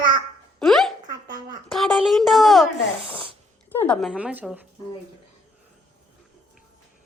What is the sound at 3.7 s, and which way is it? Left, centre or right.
Speech, centre.